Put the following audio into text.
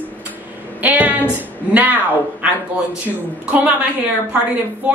And now I'm going to comb out my hair, part it in four.